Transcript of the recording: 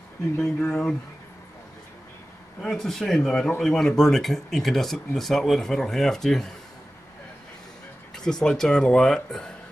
Being banged around. That's a shame though. I don't really want to burn an incandescent in this outlet if I don't have to, because this light's on a lot.